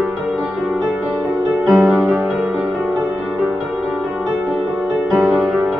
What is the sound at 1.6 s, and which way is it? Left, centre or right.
Music, centre.